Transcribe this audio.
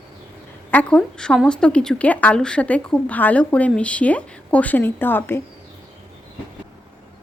এখন সমস্ত কিছুকে আলুর সাথে খুব ভালো করে মিশিয়ে কষে নিতে হবে।